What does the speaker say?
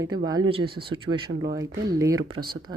అయితే వాల్యూ చేసే సిచ్యువేషన్లో అయితే లేరు ప్రస్తుతానికి.